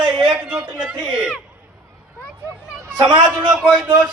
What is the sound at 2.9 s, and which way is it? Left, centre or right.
Speech, right.